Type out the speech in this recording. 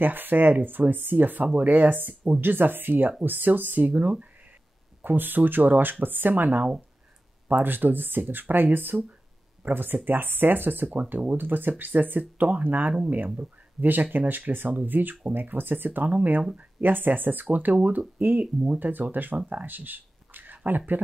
Interfere, influencia, favorece ou desafia o seu signo, consulte o horóscopo semanal para os 12 signos. Para isso, para você ter acesso a esse conteúdo, você precisa se tornar um membro. Veja aqui na descrição do vídeo como é que você se torna um membro e acessa esse conteúdo e muitas outras vantagens. Vale a pena.